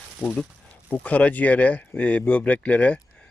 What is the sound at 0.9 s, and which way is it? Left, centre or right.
Speech, centre.